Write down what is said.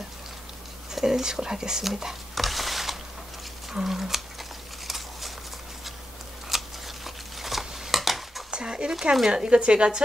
자, 이런 식으로 하겠습니다. 자, 이렇게 하면 이거 제가